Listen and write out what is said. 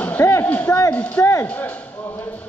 Hey, stay, stay.